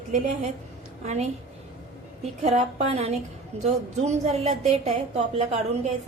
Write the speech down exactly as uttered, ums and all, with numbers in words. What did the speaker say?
घेतलेले आहेत आणि ही खराब पान आणि जो जून झालेला देठ आहे तो आपल्याला काढून घ्यायचा.